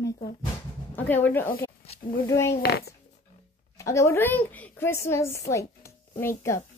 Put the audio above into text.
Makeup. Okay, we're doing what? Okay, we're doing Christmas like makeup.